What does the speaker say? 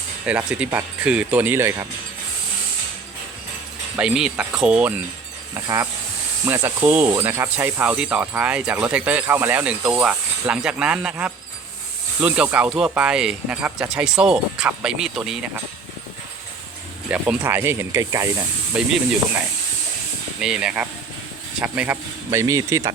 ได้รับสิทธิบัตรคือตัวนี้เลยครับ ใบมีดตัดโคนนะครับ เมื่อสักครู่นะครับใช้เพลาที่ต่อท้ายจากรถแทรกเตอร์เข้ามาแล้ว 1 ตัว หลังจากนั้นนะครับ รุ่นเก่าๆทั่วไปนะครับ จะใช้โซ่ขับใบมีดตัวนี้นะครับ เดี๋ยวผมถ่ายให้เห็นไกลๆหน่อยใบมีดมันอยู่ตรงไหน นี่นะครับ ชัดไหมครับ ใบมีดที่ตัด